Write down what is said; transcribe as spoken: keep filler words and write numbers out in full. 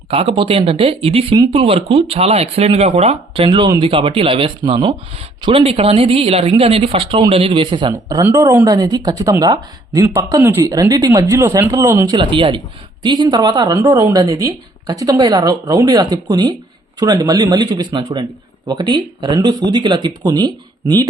కాకపోతే ఏంటంటే ఇది సింపుల్ వర్క్, చాలా ఎక్సలెంట్గా కూడా ట్రెండ్లో ఉంది కాబట్టి ఇలా వేస్తున్నాను. చూడండి, ఇక్కడ అనేది ఇలా రింగ్ అనేది ఫస్ట్ రౌండ్ అనేది వేసేసాను. రెండో రౌండ్ అనేది ఖచ్చితంగా దీని పక్క నుంచి రెండింటి మధ్యలో సెంటర్లో నుంచి ఇలా తీయాలి. తీసిన తర్వాత రెండో రౌండ్ అనేది ఖచ్చితంగా ఇలా రౌ- రౌండ్ ఇలా తిప్పుకుని చూడండి, మళ్ళీ మళ్ళీ చూపిస్తున్నాను చూడండి. ఒకటి రెండు సూదికి ఇలా తిప్పుకుని నీట్.